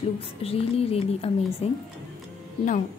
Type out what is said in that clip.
Looks really, really amazing. Now